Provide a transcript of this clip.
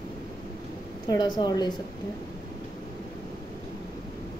थोड़ा सा और ले सकते हैं।